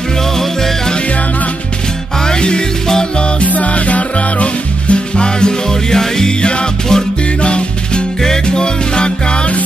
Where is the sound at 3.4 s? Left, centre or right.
Left; by 6.3 s centre.